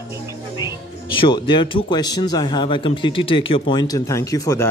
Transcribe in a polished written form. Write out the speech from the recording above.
Sure. There are two questions I have. I completely take your point and thank you for that.